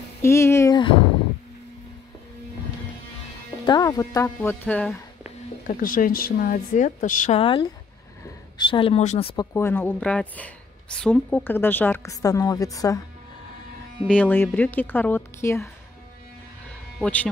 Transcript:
И да, вот так вот, как женщина одета, шаль. Шаль можно спокойно убрать в сумку, когда жарко становится. Белые брюки короткие. Очень.